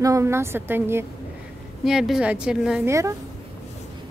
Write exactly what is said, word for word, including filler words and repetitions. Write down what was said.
Но у нас это не, не обязательная мера.